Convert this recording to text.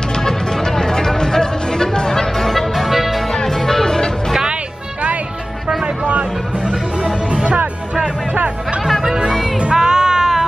Guys, for my vlog. Chug, chug, chug. I don't have a drink. Ah.